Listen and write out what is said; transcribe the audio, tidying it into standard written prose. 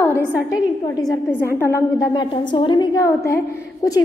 Ore certain impurities are present along with the metals. Ore में क्या होता है, कुछ।